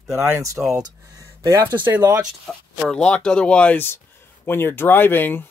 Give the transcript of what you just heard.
that I installed. They have to stay locked, otherwise when you're driving,